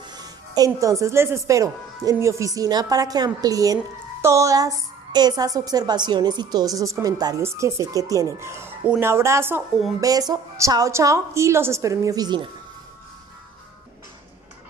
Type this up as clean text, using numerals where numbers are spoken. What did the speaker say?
Entonces les espero en mi oficina para que amplíen todas esas observaciones y todos esos comentarios que sé que tienen. Un abrazo, un beso, chao, chao, y los espero en mi oficina.